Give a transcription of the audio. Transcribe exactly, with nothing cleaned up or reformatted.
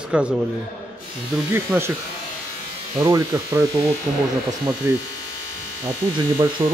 Рассказывали в других наших роликах про эту лодку, можно посмотреть. А тут же небольшой